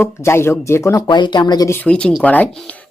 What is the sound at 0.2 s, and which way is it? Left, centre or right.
Speech, left.